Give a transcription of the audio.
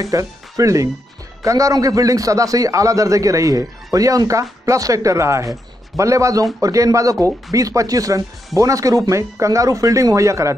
Factor fielding. कंगारुओं की fielding सदा से ही आला दर्जे की रही है और यह उनका प्लस फैक्टर रहा है। बल्लेबाजों और गेंदबाजों को 20-25 रन बोनस के रूप में कंगारू फील्डिंग मुहैया कराती।